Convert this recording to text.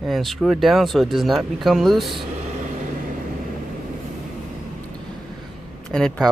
And screw it down so it does not become loose. And it powers.